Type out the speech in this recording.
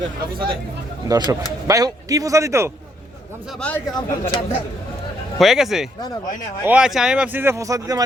দর্শক ভাই, কি ফোসা দিত হয়ে গেছে? ও আচ্ছা, আমি ভাবছি যে ফোসা দিতে।